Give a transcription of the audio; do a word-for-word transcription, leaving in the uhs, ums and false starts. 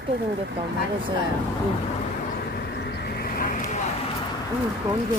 이렇게 생겼다, 엄마, 그치? 응. 응, 완전.